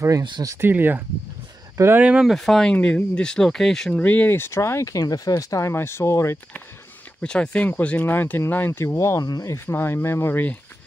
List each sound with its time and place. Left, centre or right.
0.6 s speech: right
2.0 s speech: centre
2.2 s speech: centre
2.7 s speech: centre
4.0 s speech: left
7.2 s speech: centre; by 9.2 s left
9.2 s speech: left
9.5 s speech: left